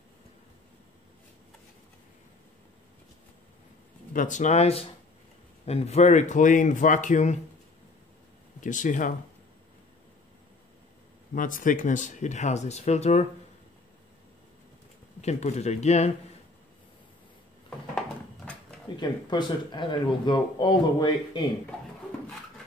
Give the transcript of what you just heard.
That's nice and very clean vacuum. You can see how much thickness it has, this filter. You can put it again. You can push it and it will go all the way in.